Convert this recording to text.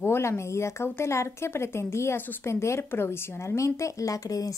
La medida cautelar que pretendía suspender provisionalmente la credencial.